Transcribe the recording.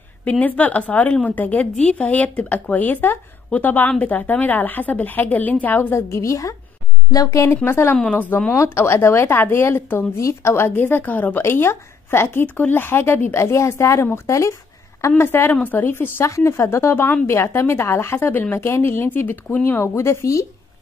بالنسبة لأسعار المنتجات دي فهي بتبقى كويسة، وطبعا بتعتمد على حسب الحاجة اللي انت عاوزة تجيبيها. لو كانت مثلا منظمات أو أدوات عادية للتنظيف أو أجهزة كهربائية فأكيد كل حاجة بيبقى ليها سعر مختلف. اما سعر مصاريف الشحن فده طبعا بيعتمد على حسب المكان اللي انت بتكوني موجودة فيه.